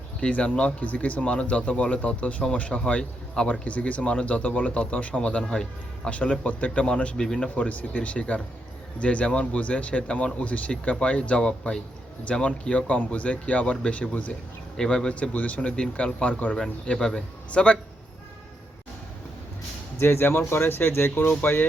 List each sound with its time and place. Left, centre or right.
0.2 s speech: left
3.6 s speech: left; by 7.5 s centre
7.5 s speech: left
14.8 s speech: centre
15.1 s speech: left
15.7 s speech: centre
16.8 s speech: centre
20.0 s speech: left